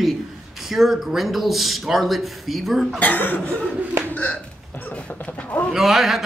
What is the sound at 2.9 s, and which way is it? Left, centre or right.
Speech, left.